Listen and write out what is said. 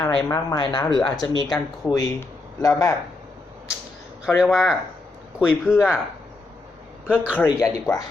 อะไรมากมายนะ หรืออาจจะมีการคุยแล้วแบบ เขาเรียกว่าคุยเพื่อเคลียร์ดีกว่า